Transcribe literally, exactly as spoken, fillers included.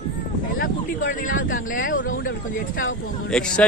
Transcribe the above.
எல்லாம் குட்டி குழந்தைங்களா இருக்காங்களே, ஒரு ரவுண்ட் அப்படி கொஞ்சம் எக்ஸ்ட்ராவா போங்க. எக்ஸ்ட்ரா.